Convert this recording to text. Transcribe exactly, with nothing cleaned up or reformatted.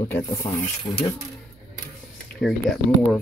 Look at the final score here. Here you got more.